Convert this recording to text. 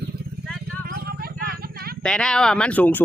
แต่ถ้าว่ามันสูง